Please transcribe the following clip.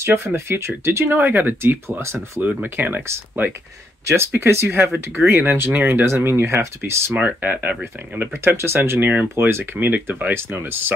Joe from the future. Did you know I got a D+ in fluid mechanics? Like, just because you have a degree in engineering doesn't mean you have to be smart at everything. And the pretentious engineer employs a comedic device known as